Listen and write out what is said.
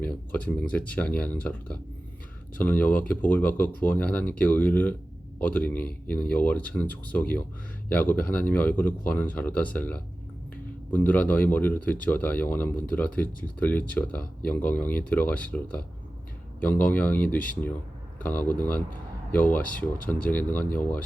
거짓 맹세치 아니하는 자로다. 저는 여호와께 복을 받고 구원의 하나님께 의를 얻으리니 이는 여호와를 찾는 족속이요 야곱의 하나님의 얼굴을 구하는 자로다. 셀라. 문들아 너희 머리를 들지어다. 영원한 문들아 들릴지어다. 영광의 왕이 들어가시로다. 영광의 왕이 되시니요 강하고 능한 여호와시요 전쟁에 능한 여호와시요.